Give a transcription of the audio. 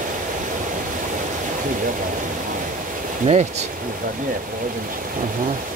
Neće. Za nje prođe. Aha.